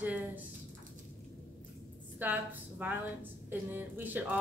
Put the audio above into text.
Just stops violence, and then we should all.